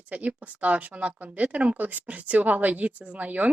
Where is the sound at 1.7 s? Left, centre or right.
Right.